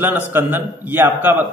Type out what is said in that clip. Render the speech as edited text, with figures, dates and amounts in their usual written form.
स्कंदन ये आपका